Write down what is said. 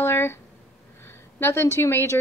Nothing too major.